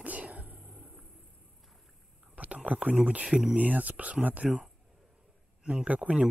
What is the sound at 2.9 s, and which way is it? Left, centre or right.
Speech, right.